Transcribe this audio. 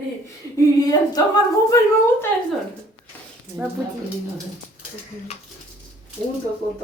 એમ તમારા મોબાઈલમાં ઉતારશો ને. બાપુજી. હું તો કહું.